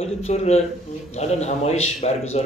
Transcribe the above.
دکتر، الان همایش برگزار.